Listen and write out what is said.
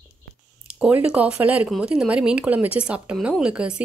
Gold காஃபெல்லாம் இருக்கும்போது இந்த மாதிரி மீன் குழம்பு வச்சு சாப்பிட்டோம்னா உங்களுக்கு.